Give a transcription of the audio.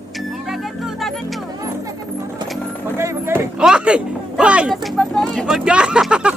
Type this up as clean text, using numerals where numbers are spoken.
Dagan ko, dagan ko. Bagay, bagay. Oy! Oy! Bagay!